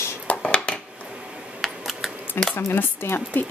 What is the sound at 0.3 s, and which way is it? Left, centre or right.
Dishes, left.